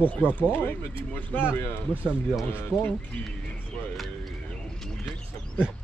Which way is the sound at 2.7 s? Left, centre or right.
Centre.